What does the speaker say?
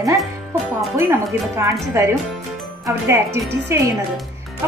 അപ്പോൾ പാപ്പോയി നമുക്കിന്ന് കാണിച്ചു തരും അവരുടെ ആക്ടിവിറ്റീസ് ചെയ്യുന്നത്.